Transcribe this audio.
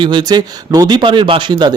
হয়েছে নদী পাড়ের বাসিন্দাদের।